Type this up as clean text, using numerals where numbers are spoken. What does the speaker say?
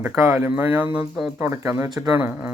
എന്റെ കാലുമ്മ ഞാൻ ഒന്ന് തുടയ്ക്കാന്ന് വെച്ചിട്ടാണ്.